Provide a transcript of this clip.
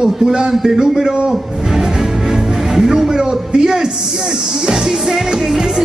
Postulante número 10. Giselle Denise.